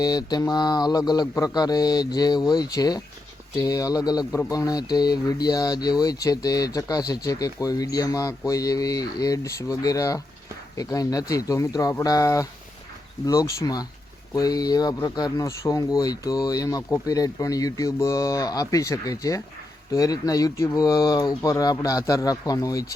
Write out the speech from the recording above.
તેમાં અલગ અલગ પ્રકારે જે હોય છે તે અલગ અલગ પ્રમાણે તે વિડીયા જે હોય છે તે ચકાસે છે કે કોઈ વિડીયામાં કોઈ એવી એડ્સ વગેરે કે કંઈ નથી. તો મિત્રો, આપણા બ્લોગ્સમાં કોઈ એવા પ્રકારનો સોંગ હોય તો એમાં કોપીરાઇટ પણ યુટ્યુબ આપી શકે છે. તો એ રીતના યુટ્યુબ ઉપર આપણે આધાર રાખવાનો હોય છે.